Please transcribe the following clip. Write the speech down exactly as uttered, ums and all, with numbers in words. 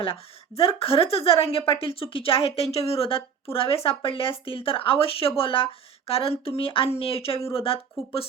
जर खरंच जरांगे पाटील चुकीचे आहेत, त्यांच्या विरोधात पुरावे सापडले असतील तर अवश्य बोला, कारण तुम्ही अन्यायाच्या विरोधात खूपच.